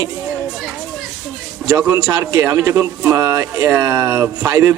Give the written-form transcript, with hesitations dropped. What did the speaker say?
যখন স্যারকে আমি যখন ফাইভে।